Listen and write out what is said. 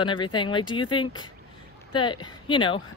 On everything. Like, do you think that, you know,